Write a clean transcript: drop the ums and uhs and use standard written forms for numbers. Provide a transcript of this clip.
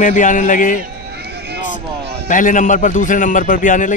में भी आने लगे, पहले नंबर पर, दूसरे नंबर पर भी आने लगे।